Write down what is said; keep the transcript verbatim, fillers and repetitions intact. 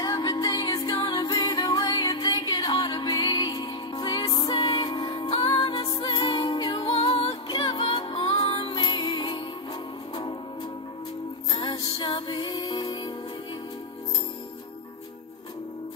Everything is gonna be the way you think it ought to be. Please say honestly, you won't give up on me. I shall believe.